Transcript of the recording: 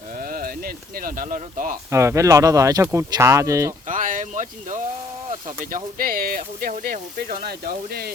Peb los rau tom tshav kub tshav ces.